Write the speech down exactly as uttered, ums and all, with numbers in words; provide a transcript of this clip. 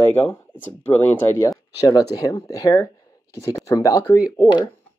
Lego. It's a brilliant idea. Shout out to him. The hair, you can take it from Valkyrie or